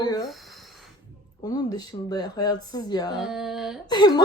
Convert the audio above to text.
Onun dışında hayatsız ya.